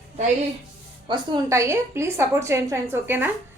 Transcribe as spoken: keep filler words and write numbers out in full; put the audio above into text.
Daily వస్తూ ఉంటాయి. Please support చేయండి ఫ్రెండ్స్, ఓకేనా?